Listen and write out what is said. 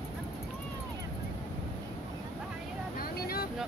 No, a mí no. No.